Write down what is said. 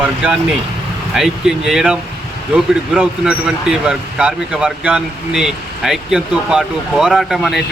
వర్గాన్ని ఐక్యం చేయడం, దోపిడీ గురవుతున్నటువంటి కార్మిక వర్గాన్ని ఐక్యంతో పాటు పోరాటం.